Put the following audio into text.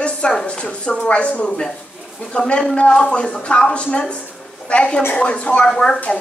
Service to the civil rights movement. We commend Mel for his accomplishments, thank him for his hard work, and